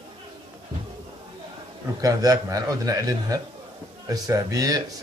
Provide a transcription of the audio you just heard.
لو كان ذاك ما نعود نعلنها أسابيع.